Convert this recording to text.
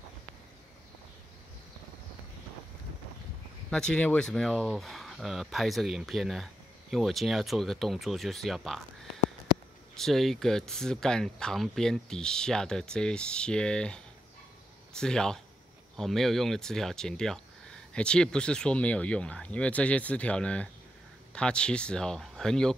那今天为什么要拍这个影片呢？因为我今天要做一个动作，就是要把这一个枝干旁边底下的这些枝条，哦，没有用的枝条剪掉。其实不是说没有用啊，因为这些枝条呢，它其实很有。